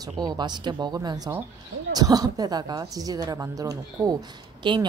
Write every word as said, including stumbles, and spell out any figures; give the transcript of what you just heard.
가지고 맛있게 먹으면서 저 앞에다가 지지대를 만들어 놓고 게임.